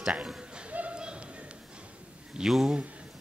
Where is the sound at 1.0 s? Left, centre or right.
Centre.